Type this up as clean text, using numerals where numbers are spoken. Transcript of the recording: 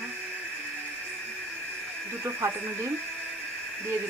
দুটো ফাটানো ডিম দিয়ে দিলাম।